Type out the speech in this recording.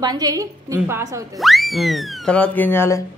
బంద్ చేయి, నీకు పాస్ అవుతుంది. తర్వాత ఏం చేయాలి?